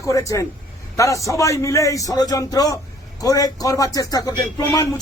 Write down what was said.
করেছেন, তারা সবাই মিলে এই ষড়যন্ত্র করে করবার চেষ্টা করছেন। প্রমাণ।